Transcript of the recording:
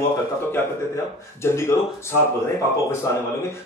हुआ करता तो क्या करते थे आप? जल्दी करो, 7 बज रहे हैं, पापा ऑफिस आने वाले होंगे।